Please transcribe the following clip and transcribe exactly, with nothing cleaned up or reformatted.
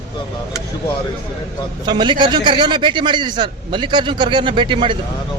ಅಂತ ನಾನು ಶುಭ ಹಾರೈಸ್ತೇನೆ, ಪ್ರಾರ್ಥನೆ. ಸರ್, ಮಲ್ಲಿಕಾರ್ಜುನ್ ಖರ್ಗೆ ಅವ್ರನ್ನ ಭೇಟಿ ಮಾಡಿದ್ರಿ ಸರ್? ಮಲ್ಲಿಕಾರ್ಜುನ್ ಖರ್ಗೆ ಅವ್ರನ್ನ ಭೇಟಿ ಮಾಡಿದ್ರು. ನಾನು.